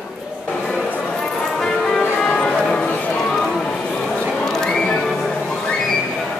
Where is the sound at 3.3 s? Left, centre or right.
Centre.